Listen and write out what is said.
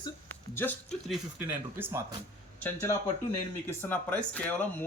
Just ₹359 మాత్రమే. చంచలా పట్టు నేను మీకు ఇస్తున్న ప్రైస్ కేవలం.